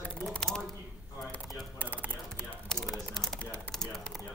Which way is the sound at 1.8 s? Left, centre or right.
Right.